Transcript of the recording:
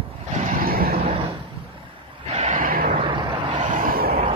(no speech)